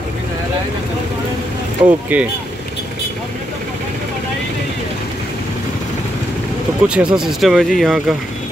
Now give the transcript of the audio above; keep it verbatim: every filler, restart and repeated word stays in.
Okay, तो कुछ ऐसा सिस्टम है जी यहाँ का।